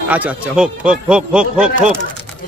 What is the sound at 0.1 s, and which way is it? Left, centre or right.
Speech, centre.